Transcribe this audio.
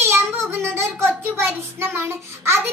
ചെയ്യാൻ പോകുന്നത് ഒരു കൊച്ചു പരീക്ഷണമാണ്. അതിന്.